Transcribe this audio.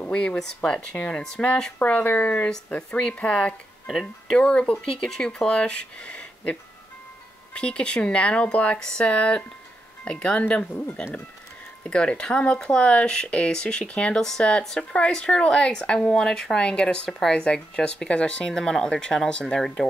Wii with Splatoon and Smash Brothers, the 3-pack, an adorable Pikachu plush, the Pikachu Nanoblock set, a Gundam, ooh, Gundam, the Gudetama plush, a sushi candle set, surprise turtle eggs. I want to try and get a surprise egg just because I've seen them on other channels and they're adorable.